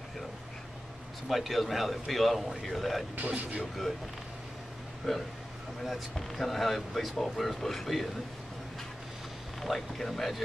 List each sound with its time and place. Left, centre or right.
1.3 s speech: centre
3.2 s speech: right
5.1 s speech: centre
9.6 s speech: centre